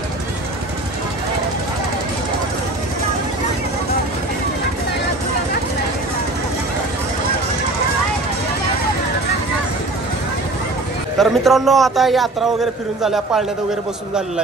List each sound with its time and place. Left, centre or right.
11.1 s a man's voice: centre